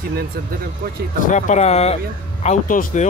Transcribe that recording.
Sin encender el coche. Y O sea, para autos de